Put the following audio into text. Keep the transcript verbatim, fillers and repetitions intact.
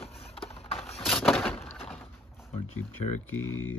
Or Jeep Cherokee.